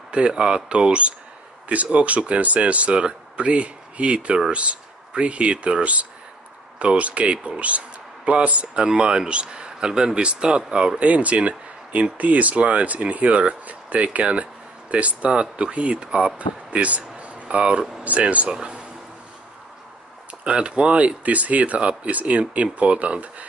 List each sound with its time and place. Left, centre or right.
0.1 s speech: right
8.8 s speech: right
16.3 s speech: right
18.5 s speech: right
20.4 s speech: right